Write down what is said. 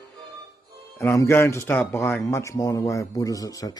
And I'm going to start buying much more in the way of Buddhas, etc.